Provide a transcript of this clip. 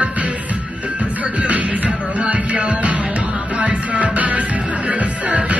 Was Hercules ever like, yo, I wanna play Cerberus?